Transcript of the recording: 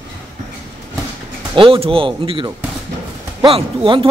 오, 좋아. 움직이라고. 빵! 원투.